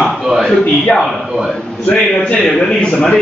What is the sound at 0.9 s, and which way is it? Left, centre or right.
Speech, centre.